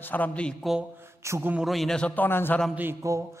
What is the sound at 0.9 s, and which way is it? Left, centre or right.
Mantra, right.